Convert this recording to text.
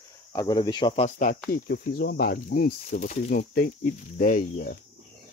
Agora deixa eu afastar aqui, que eu fiz uma bagunça, vocês não têm ideia.